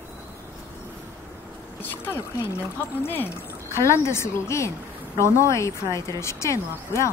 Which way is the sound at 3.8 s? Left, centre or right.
Left.